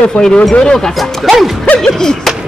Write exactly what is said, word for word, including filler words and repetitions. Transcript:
For you, ojo kasa.